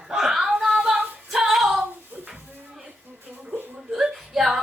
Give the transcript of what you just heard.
아나방 정. 야.